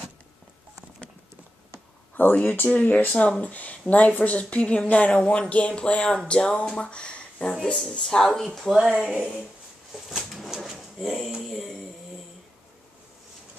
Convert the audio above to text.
Hello YouTube, here's some Knight versus PPM 901 gameplay on Dome. Now this is how we play. Hey, hey.